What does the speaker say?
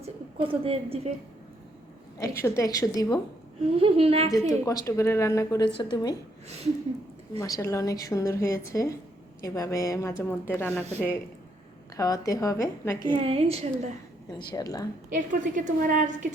কত দিবে? 100-তে 100 দিব। না। যেহেতু কষ্ট করে রান্না করেছো তুমি, মাশাআল্লাহ অনেক সুন্দর হয়েছে। এভাবে মাঝে মধ্যে রান্না করে খাওয়াতে হবে নাকি? হ্যাঁ, ইনশাল্লাহ। ইনশাল্লাহ। এরপর থেকে তোমার আর কিছু।